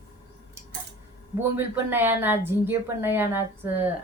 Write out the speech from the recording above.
बोंबील पण नाही आणत, झिंगे पण नाही आणत.